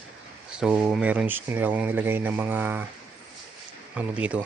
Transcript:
So meron akong nilagay na mga ano dito.